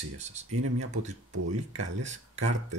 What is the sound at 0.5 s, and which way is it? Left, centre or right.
Speech, right.